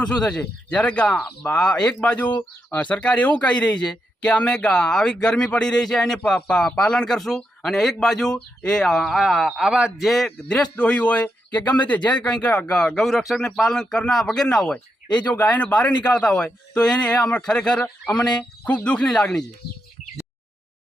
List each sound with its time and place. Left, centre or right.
0.0 s speech: centre
10.2 s speech: centre
18.1 s speech: centre